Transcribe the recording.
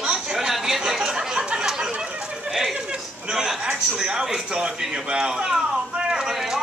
Hey. No, actually, I was talking about. Oh, there they